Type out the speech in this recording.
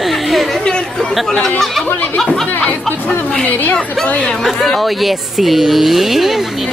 ¿Cómo le dijiste? Estuche de monería se puede llamar. Oye, sí.